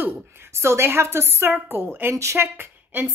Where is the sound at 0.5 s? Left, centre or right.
Right.